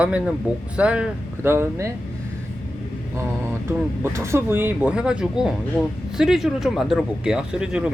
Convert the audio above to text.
다음에는 목살, 그 다음에 좀 뭐 특수 부위 뭐 해가지고 이거 시리즈로 좀 만들어 볼게요. 시리즈로.